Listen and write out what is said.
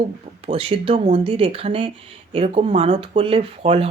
প্রসিদ্ধ মন্দির। এখানে এরকম মানত করলে ফল।